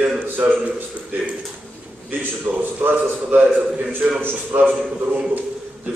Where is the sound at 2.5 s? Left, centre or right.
Right.